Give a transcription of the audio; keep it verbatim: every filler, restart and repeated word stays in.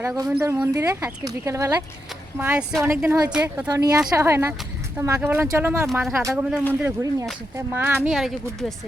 রাধা গোবিন্দর মন্দিরে আজকে বিকেলবেলায় মা এসছে, অনেকদিন হয়েছে কোথাও নিয়ে আসা হয় না, তো মাকে বললাম চলো মা, মা রাধা গোবিন্দর মন্দিরে ঘুরে নিয়ে আসি। তাই মা আমি আর এই যে গুড্ডু এসছে।